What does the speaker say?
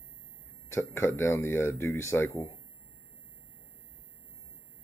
Cut down the duty cycle.